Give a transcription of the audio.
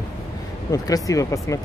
Вот красиво посмотри.